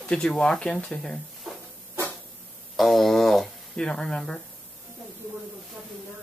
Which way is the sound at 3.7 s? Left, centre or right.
Centre.